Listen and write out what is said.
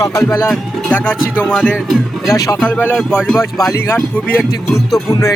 সকালবেলা দেখাচ্ছি তোমাদের, এটা সকালবেলার বজবজ বালিঘাট খুবই একটি গুরুত্বপূর্ণ।